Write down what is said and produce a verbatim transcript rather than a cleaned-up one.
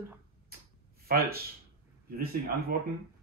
Falsch. Die richtigen Antworten.